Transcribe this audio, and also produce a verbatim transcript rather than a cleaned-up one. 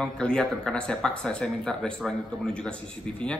Kelihatan karena saya paksa, saya minta restoran itu menunjukkan C C T V-nya.